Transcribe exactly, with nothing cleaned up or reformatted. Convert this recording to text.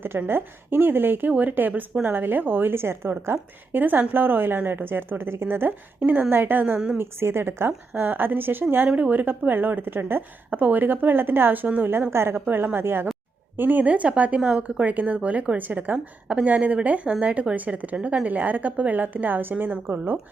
കൊടുത്തിട്ടുണ്ട്. ഇനി ഇതിലേക്ക് ഒരു ടേബിൾ സ്പൂൺ അളവിൽ ഓയിൽ ചേർത്ത് കൊടുക്കാം. ഇത് സൺഫ്ലവർ ഓയിലാണ് കേട്ടോ ചേർത്ത് കൊടുത്തിരിക്കുന്നത്. ഇനി നന്നായിട്ട് അത് നന്ന് മിക്സ് ചെയ്തെടുക്കാം. അതിനുശേഷം ഞാനിവിടെ ഒരു കപ്പ് വെള്ളം എടുത്തിട്ടുണ്ട്. അപ്പോൾ ഒരു കപ്പ് വെള്ളത്തിന്റെ ആവശ്യമൊന്നുമില്ല, നമുക്ക് അര കപ്പ് വെള്ളം മതിയാകും. ഇനി ഇത് ചപ്പാത്തി മാവൊക്കെ കുഴയ്ക്കുന്നത് പോലെ കുഴച്ചെടുക്കാം. അപ്പം ഞാനിതിവിടെ നന്നായിട്ട് കുഴച്ചെടുത്തിട്ടുണ്ട്. കണ്ടില്ലേ, അര കപ്പ് വെള്ളത്തിന്റെ ആവശ്യമേ നമുക്കുള്ളൂ.